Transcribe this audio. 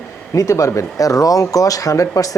নিতে পারবেন। এর রং কস 100%।